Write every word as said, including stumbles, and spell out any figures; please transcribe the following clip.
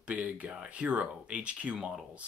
Big uh, hero H Q models.